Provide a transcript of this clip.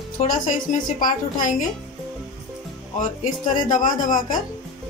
थोड़ा सा इसमें से पार्ट उठाएंगे और इस तरह दबा दबा कर।